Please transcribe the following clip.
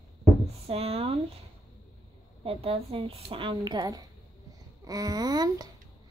Sound. That doesn't sound good. And.